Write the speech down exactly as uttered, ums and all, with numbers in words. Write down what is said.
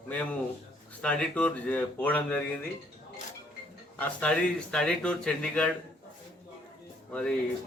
మేము study tour జ- పోవడం జరిగింది. ఆ study study tour Chandigarh మరి.